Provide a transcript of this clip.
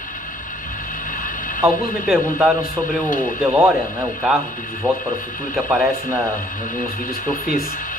Alguns me perguntaram sobre o DeLorean, né, o carro do De Volta para o Futuro que aparece em alguns vídeos que eu fiz.